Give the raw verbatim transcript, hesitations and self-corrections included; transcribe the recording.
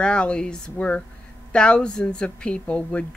Rallies where thousands of people would.